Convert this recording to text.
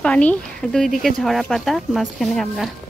পানি, দুই দিকে ঝরা পাতা, মাঝখানে আমরা।